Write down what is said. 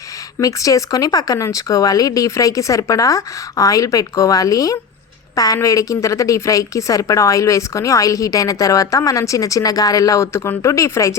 Mix చేసుకొని పక్కన ఉంచుకోవాలి. డీప్ ఫ్రైకి సరిపడా ఆయిల్ పెట్టుకోవాలి. ప్యాన్ వేడెక్కిన తర్వాత డీప్ ఫ్రైకి సరిపడా ఆయిల్ వేసుకొని, ఆయిల్ హీట్ అయిన తర్వాత మనం చిన్న చిన్న గారెల్లా ఒత్తుకుంటూ డీప్ ఫ్రై.